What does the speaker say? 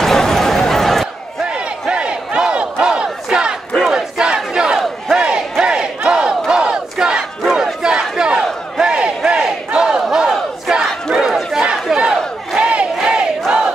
Hey, hey, ho, ho, Scott Pruitt's got to go. Hey, hey, ho, ho, Scott Pruitt's got to go. Hey, hey, ho, ho, Scott Pruitt's got to go. Hey, hey, ho.